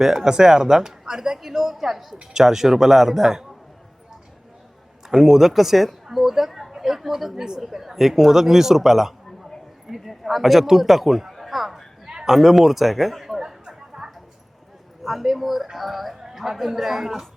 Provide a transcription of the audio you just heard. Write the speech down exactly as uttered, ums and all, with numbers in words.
कसं आहे अर्धा? अर्धा किलो चारशे. चारशे रुपयाला अर्धा आहे. आणि मोदक कसे आहेत? मोदक, एक मोदक वीस रुपयाला. एक मोदक वीस रुपयाला. अच्छा, तूप टाकून. हा. आंबे मोरचा आहे काय? हो, आंबेमोर, अ, इंद्रायणी.